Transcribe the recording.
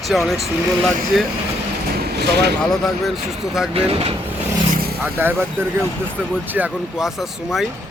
অনেক সুন্দর লাগছে। সবাই ভালো থাকবেন, সুস্থ থাকবেন। আর ড্রাইভারদেরকে উদ্দেশ্যে বলছি, এখন কুয়াশার সময়।